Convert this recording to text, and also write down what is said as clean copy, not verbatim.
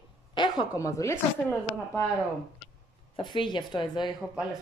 Έχω ακόμα δουλίτσα, θέλω εδώ να πάρω, θα φύγει αυτό εδώ, έχω πάλι.